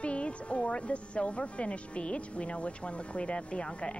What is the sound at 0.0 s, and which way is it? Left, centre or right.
A woman's voice, left.